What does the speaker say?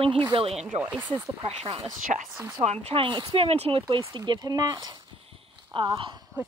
He really enjoys is the pressure on his chest, and so I'm experimenting with ways to give him that with